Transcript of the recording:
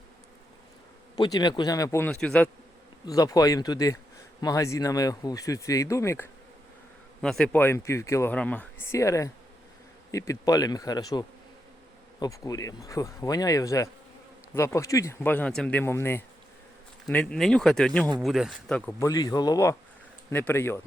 Потім, як уже ми повністю запхаємо туди магазинами у всю цей домик, насипаємо пів кілограма сіри і підпалюємо і хорошо обкурюємо. Фу, воняє вже, запах чуть, бажано цим димом не нюхати, від нього буде так боліть голова, неприємно.